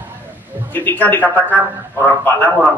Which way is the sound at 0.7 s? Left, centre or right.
Left.